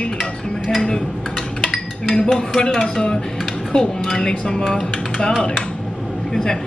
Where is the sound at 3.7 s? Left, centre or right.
Centre.